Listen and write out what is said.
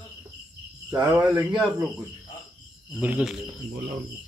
चाय वाय लेंगे आप लोग कुछ? बिल्कुल। बोला।